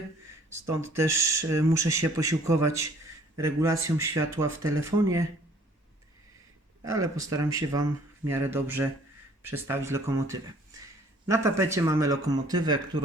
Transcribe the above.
Stąd też muszę się posiłkować regulacją światła w telefonie, ale postaram się Wam w miarę dobrze przedstawić lokomotywę. Na tapecie mamy lokomotywę, którą